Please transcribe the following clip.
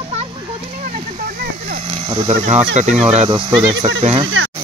और उधर घास कटिंग हो रहा है दोस्तों, देख सकते हैं।